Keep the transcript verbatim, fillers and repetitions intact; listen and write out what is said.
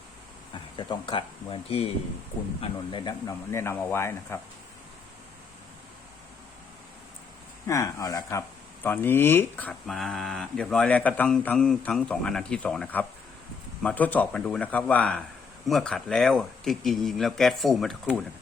อ่าจะต้องขัดเหมือนที่คุณอานนท์ได้แนะนำแนะนำเอาไว้นะครับ อ่าเอาละครับ ตอนนี้ขัดมาเรียบร้อยแล้วก็ทั้งทั้งทั้งสองอันอันที่สองนะครับ มาทดสอบกันดูนะครับว่าเมื่อขัดแล้วที่กินยิงแล้วแก๊สฟู่มาสักครู่นะครับ